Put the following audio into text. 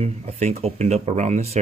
I think, opened up around this